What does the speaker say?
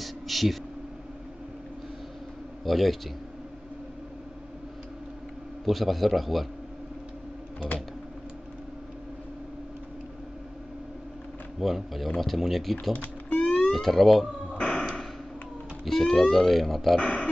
Shift o joystick. Pulsa espacio para jugar. Pues venga. Bueno, pues llevamos a este muñequito, este robot, y se trata de matar.